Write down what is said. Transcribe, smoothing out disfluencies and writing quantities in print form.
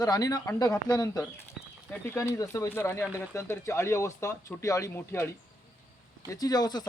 तर राणीनं अंड घातल्यानंतर या ठिकाणी जसं बघितलं, राणी अंड घातल्यानंतर याची आळी अवस्था, छोटी आळी, मोठी आळी, याची जी अवस्था.